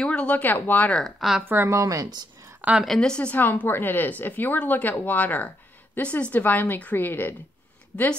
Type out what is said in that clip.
You were to look at water for a moment, and this is how important it is. If you were to look at water, this is divinely created. This